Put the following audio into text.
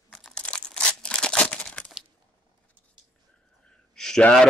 Shadow.